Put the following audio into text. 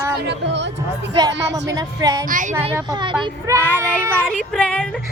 મારા મમ્મીના ફ્રેન્ડ, મારા પપ્પા, આ રહી મારી ફ્રેન્ડ.